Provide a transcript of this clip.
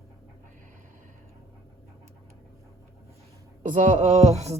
З